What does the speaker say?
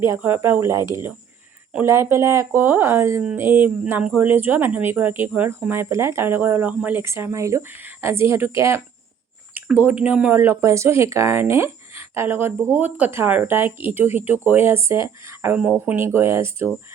বিয়া ঘৰৰ পৰা ওলাই দিলোঁ। ওলাই পেলাই আকৌ এই নামঘৰলৈ যোৱা বান্ধৱীগৰাকীৰ ঘৰত সোমাই পেলাই তাৰ লগত অলপ সময় লেকচাৰ মাৰিলোঁ। যিহেতুকে বহুত দিনৰ মূৰত লগ পাইছোঁ, সেইকাৰণে তাৰ লগত বহুত কথা আৰু তাই ইটো সিটো কৈ আছে আৰু ময়ো শুনি গৈ আছোঁ।